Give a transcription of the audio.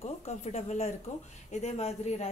கம்ஃபர்டபுளாக இருக்கும். இதே மாதிரி.